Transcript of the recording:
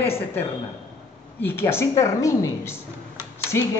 Eres eterna y que así termines. Sigue.